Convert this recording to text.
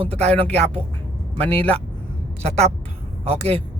Punta tayo ng Quiapo, Manila, sa top. Okay.